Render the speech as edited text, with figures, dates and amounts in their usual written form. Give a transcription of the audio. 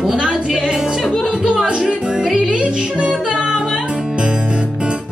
Надеть буду тоже приличные дамы.